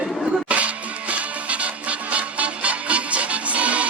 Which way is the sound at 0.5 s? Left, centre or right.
Right.